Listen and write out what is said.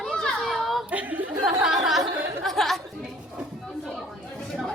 주세요.